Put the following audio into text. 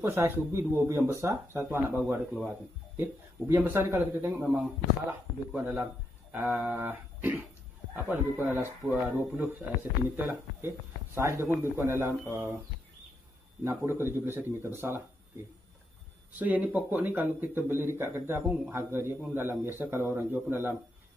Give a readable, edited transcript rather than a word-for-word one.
Saiz ubi, dua ubi yang besar, satu anak baru ada keluar tu. Okey. Ubi yang besar ni kalau kita tengok memang besar lah, lebih kurang dalam lebih kurang dalam 10, 20 cm lah. Okey. Saiz dia pun lebih kurang dalam 60 ke 70 cm besar lah. Okey. So yang ni pokok ni kalau kita beli dekat kedai pun harga dia pun dalam biasa kalau orang jual pun dalam